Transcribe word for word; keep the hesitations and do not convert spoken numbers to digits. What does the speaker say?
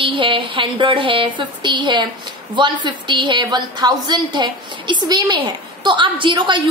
है, हंड्रेड है, फिफ्टी है, वन फिफ्टी है, वन थाउजेंड है, इस वे में है, तो आप जीरो का।